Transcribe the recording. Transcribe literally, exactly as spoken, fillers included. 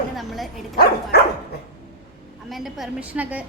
നമ്മൾ എടുക്കാൻ പോവാണ്. അമ്മേന്റെ പെർമിഷനൊക്കെ.